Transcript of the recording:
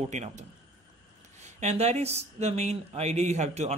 14 of them. And that is the main idea you have to